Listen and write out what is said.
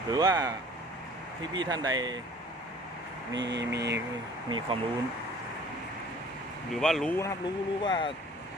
หรือว่า พี่ๆท่านใด มีความรู้ หรือว่ารู้นะครับ รู้ว่า